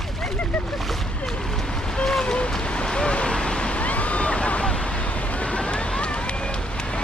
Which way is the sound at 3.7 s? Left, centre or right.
Left.